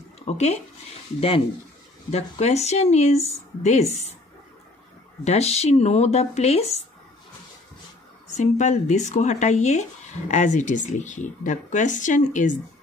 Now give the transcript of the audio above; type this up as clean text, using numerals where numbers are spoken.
Okay, then the question is this, does she know the place? Simple, this को हटाइए, as it is लिखिए। The question is